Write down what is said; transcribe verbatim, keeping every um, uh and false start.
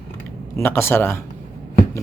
Nakasara.